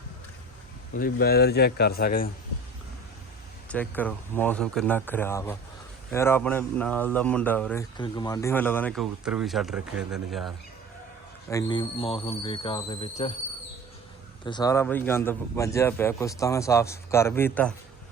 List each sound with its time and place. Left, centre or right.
0.9 s a man's voice: left
3.7 s a man's voice: centre
11.5 s a man's voice: centre
14.4 s a man's voice: centre